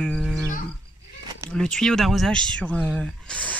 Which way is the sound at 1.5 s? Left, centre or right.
Centre.